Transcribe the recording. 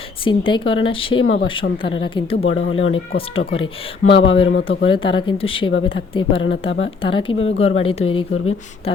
চিন্তাই করে না, সে মা বাবার সন্তানেরা কিন্তু বড় হলে অনেক কষ্ট করে। মা বাবার মতো করে তারা কিন্তু সেভাবে থাকতেই পারে না। তারা কীভাবে ঘর বাড়ি তৈরি করবে?